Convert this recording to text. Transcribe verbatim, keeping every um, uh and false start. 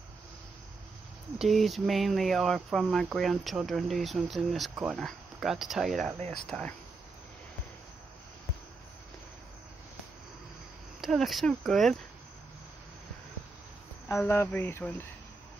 These mainly are from my grandchildren, these ones in this corner. Forgot to tell you that last time. That looks so good. I love these ones.